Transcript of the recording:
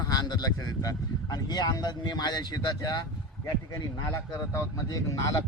हा अंदाज लक्षात येतात. आणि हे अंदाज मी माझ्या शेताच्या या ठिकाणी नाला करत आहोत, म्हणजे एक नाला.